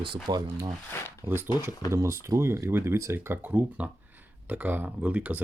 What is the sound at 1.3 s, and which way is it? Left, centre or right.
Speech, right.